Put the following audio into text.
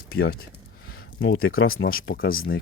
5. Ну от якраз наш показник.